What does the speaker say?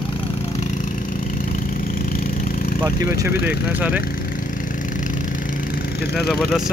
बाकी बच्चे भी देखना है सारे कितने ज़बरदस्त।